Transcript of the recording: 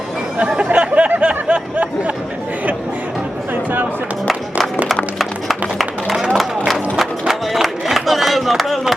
Pełno, pełno.